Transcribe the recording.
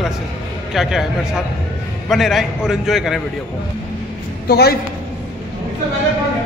Classes क्या क्या है, मेरे साथ बने रहें और एंजॉय करें वीडियो को। तो गाइस।